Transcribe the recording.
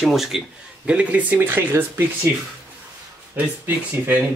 مشكل. قال لك les symétriques respectifs يعني.